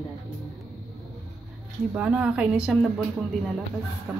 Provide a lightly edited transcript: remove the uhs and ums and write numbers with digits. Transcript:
Di ba? Nakakainis 9 na buwan kong dinala. Tapos.